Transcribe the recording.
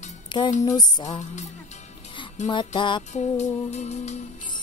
Kanus-a matapos.